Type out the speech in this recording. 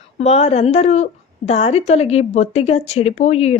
వారందరూ దారి తొలగి బొత్తిగా చెడిపోయి.